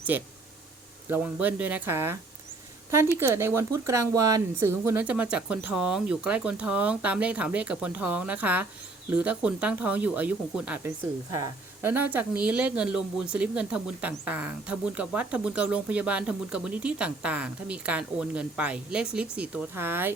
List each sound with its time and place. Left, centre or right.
0.1 s speech: centre